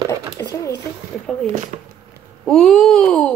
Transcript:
Is there anything? There probably is. Ooh!